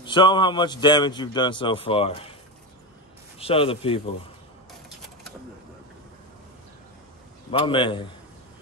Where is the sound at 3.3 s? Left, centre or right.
Centre.